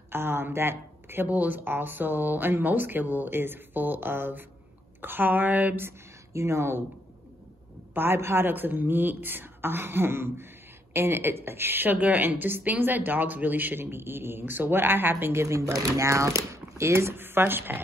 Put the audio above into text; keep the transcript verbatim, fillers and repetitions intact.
Um, that kibble is also, and most kibble is full of carbs, you know, byproducts of meat, um, and it's like sugar and just things that dogs really shouldn't be eating. So what I have been giving Buddy now is Freshpet.